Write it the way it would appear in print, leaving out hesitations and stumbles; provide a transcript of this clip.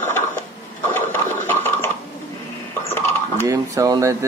Game sound అయితే.